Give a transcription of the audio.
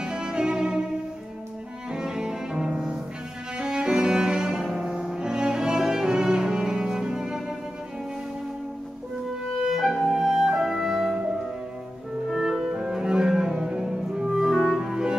(no speech)